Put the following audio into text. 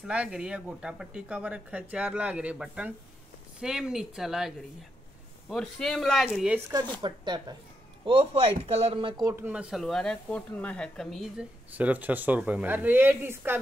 लाग रही है, गोटा पट्टी का वर्क है, चार लाग रहे बटन, सेम नीचे लाग रही है और सेम लाग रही है इसका दुपट्टा पे। Of white colour में कॉटन में सलवार है, कॉटन में है कमीज। सिर्फ 600 रुपए में। और रेट इसका।